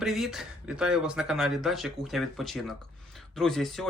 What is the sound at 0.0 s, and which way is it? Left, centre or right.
Speech, centre.